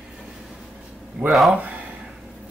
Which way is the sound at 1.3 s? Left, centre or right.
Centre.